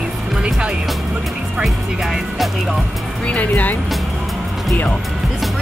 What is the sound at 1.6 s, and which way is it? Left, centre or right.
Speech, centre.